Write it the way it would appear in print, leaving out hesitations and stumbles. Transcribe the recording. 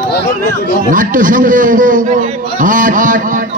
নাট্যসংঘ 8।